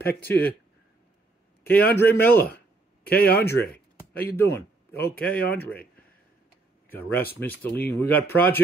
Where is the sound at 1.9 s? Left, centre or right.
Centre.